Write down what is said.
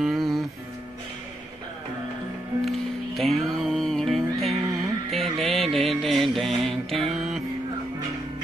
Ting, ting, ting, ting, ting, ting, ting, ting.